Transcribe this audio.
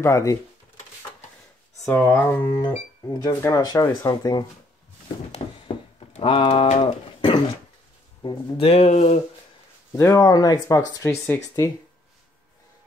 Everybody. So I'm just gonna show you something. Do you own Xbox 360?